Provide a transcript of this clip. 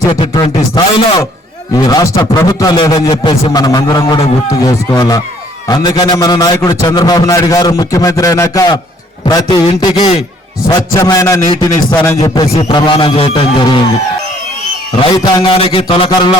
ఇచ్చేటటువంటి స్థాయిలో ఈ రాష్ట్ర ప్రభుత్వం లేదని చెప్పేసి మనం అందరం కూడా గుర్తు చేసుకోవాలా. అందుకనే మన నాయకుడు చంద్రబాబు నాయుడు గారు ముఖ్యమంత్రి అయినాక ప్రతి ఇంటికి స్వచ్ఛమైన నీటిని ఇస్తానని చెప్పేసి ప్రమాణం చేయటం జరిగింది. రైతాంగానికి తొలకరలో.